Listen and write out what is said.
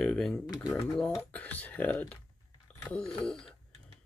Moving Grimlock's head.